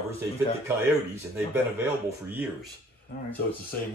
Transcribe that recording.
They fit the Coyotes, and they've been available for years. All right. So it's the same.